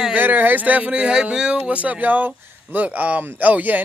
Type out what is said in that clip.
Better. Hey, Stephanie. Hey, Bill. What's up, y'all? Look, oh yeah.